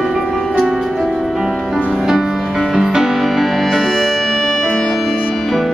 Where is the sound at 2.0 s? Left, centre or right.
Centre.